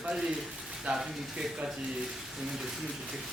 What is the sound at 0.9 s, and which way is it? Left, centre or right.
Speech, centre.